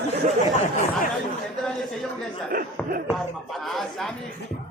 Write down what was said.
அதனால இவங்க எந்த வேலையும் செய்ய முடியாது சாமி. சாமி.